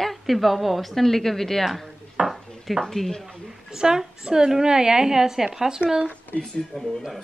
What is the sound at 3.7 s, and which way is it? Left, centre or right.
A woman's voice, centre.